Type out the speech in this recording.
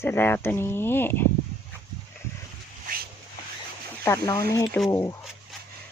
เสร็จแล้วตัวนี้ ตัดน้องนี่ให้ดู